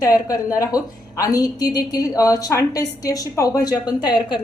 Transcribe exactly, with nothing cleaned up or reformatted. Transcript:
तयार करणार आहोत आणि ती देखील छान टेस्टी अशी पावभाजी आपण तयार करणार.